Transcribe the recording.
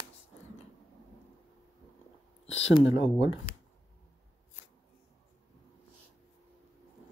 السن الأول.